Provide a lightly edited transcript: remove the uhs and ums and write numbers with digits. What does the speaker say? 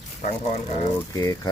ตังทอนครับ โอเคครับ